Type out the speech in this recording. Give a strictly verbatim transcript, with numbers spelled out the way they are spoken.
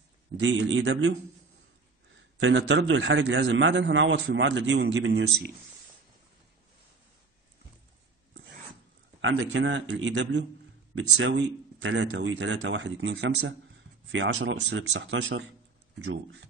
دي ال E W، فإن التردد الحرج لهذا المعدن هنعوض في المعادلة دي ونجيب ال nu C. عندك هنا ال E W بتساوي تلاتة وتلاتة واحد اتنين خمسة في عشرة أس تسعتاشر جول.